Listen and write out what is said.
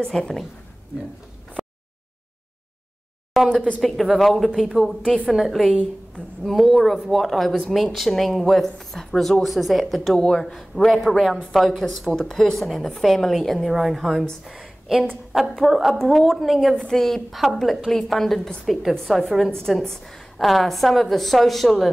Is happening. Yeah. From the perspective of older people, definitely more of what I was mentioning with resources at the door, wraparound focus for the person and the family in their own homes, and a broadening of the publicly funded perspective. So, for instance, some of the social